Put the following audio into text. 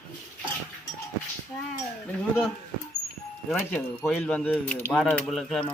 இறைச்சது கோயில் வந்து வார கிழமை.